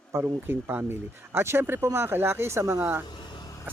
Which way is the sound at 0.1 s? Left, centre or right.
Right.